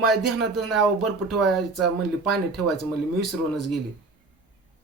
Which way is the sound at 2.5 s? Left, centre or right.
Right.